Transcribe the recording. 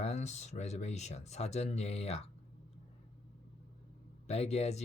Advance reservation, 사전 예약. Baggage.